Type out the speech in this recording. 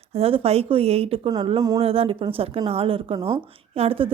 அதாவது 5க்கும் 8க்கும் நடுவில் 3 தான் டிஃப்ரென்ஸாக இருக்குது, 4 இருக்கணும். அடுத்தது.